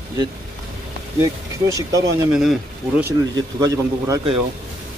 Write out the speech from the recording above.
이제 왜 키로씩 따로 하냐면은 우러시를 이제 두 가지 방법으로 할 거예요.